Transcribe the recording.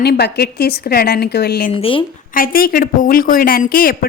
Bucket తీసుకురావడానికి వెళ్ళింది. అయితే ఇక్కడ పువ్వులు కోయడానికి ఎప్పటి